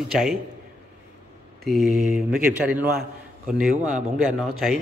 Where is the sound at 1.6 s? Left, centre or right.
Centre.